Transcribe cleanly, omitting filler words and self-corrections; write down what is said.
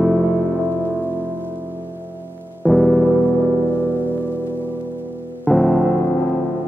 (no speech)